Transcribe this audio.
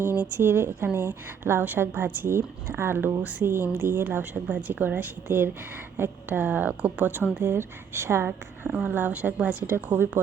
নিচ্ছি এখানে লাউ শাক ভাজি, আলু সিম দিয়ে লাউ শাক ভাজি করা শীতের একটা খুব পছন্দের শাক। আমার লাউ শাক ভাজিটা খুবই।